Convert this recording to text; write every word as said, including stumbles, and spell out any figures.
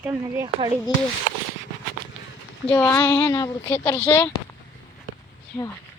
તમને દેખાડી દઈએ. જો આ હે ને આપણું ખેતર છે. જો.